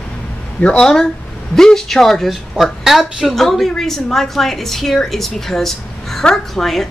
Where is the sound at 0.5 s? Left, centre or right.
Left.